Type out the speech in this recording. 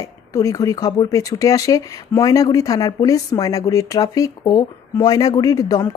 তড়িঘড়ি খবর পেয়ে ছুটে আসে ময়নাগুড়ি থানার পুলিশ, ময়নাগুড়ির ট্রাফিক ও ময়নাগুড়ির দমকল।